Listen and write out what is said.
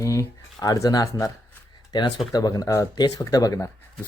आणि 8 जण असणार, त्यांनाच फक्त बघणार, तेच फक्त बघणार.